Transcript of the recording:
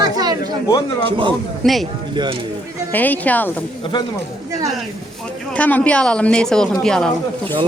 10 lira abi, 10 lira. Ne? Yani. He, iki aldım. Efendim abi. Tamam, bir alalım, neyse oğlum, bir alalım.